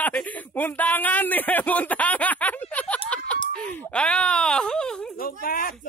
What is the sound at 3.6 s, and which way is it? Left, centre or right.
Groan, left.